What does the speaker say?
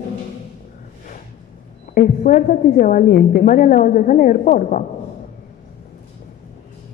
Esfuérzate y sé valiente. María, ¿la volvés a leer, porfa?